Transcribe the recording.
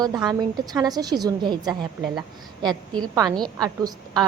10 मिनटं छान असं शिजून घ्यायचं आहे आपल्याला. यातील पाणी आटूस.